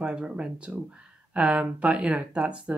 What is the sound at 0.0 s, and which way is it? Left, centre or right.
Speech, centre.